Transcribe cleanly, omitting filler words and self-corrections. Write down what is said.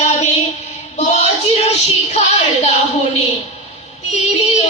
বজ্র শিখার দাহনে। তিমির।